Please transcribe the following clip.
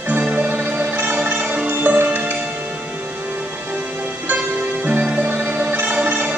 (no speech)